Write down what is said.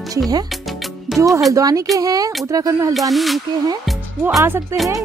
अच्छी है। जो हल्द्वानी के हैं, उत्तराखंड में हल्द्वानी के हैं, वो आ सकते हैं।